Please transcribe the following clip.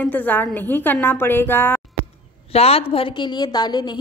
इंतज़ार नहीं करना पड़ेगा। रात भर के लिए दालें नहीं।